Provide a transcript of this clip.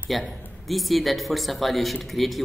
Yeah, they say that first of all you should create.